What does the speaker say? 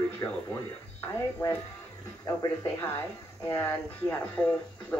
California. I went over to say hi, and he had a whole little